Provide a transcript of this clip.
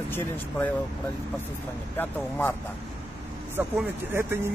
Челлендж пройдет по всей стране 5 марта. Запомните, это не